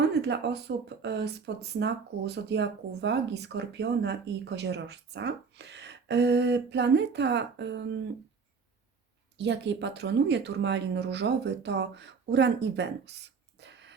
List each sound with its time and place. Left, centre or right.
0.1 s speech: right
9.4 s speech: right